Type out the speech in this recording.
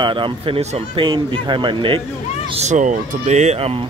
I'm feeling some pain behind my neck. So today I'm